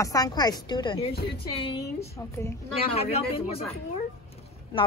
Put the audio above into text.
3块 student。 Here's your change. OK。 Now, have y'all been here before?